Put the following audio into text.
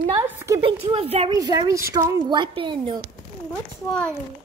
Now skipping to a very, very strong weapon. Which one?